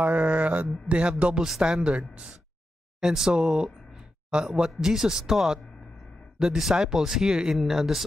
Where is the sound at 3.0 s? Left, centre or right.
Centre.